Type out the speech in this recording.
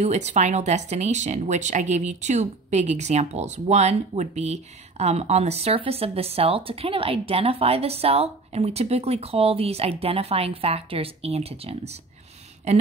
Its final destination, which I gave you two big examples. One would be on the surface of the cell to kind of identify the cell, and we typically call these identifying factors antigens.